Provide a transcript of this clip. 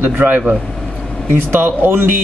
The driver. Install only